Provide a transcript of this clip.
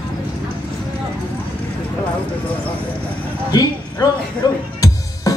Ji, ro, lu.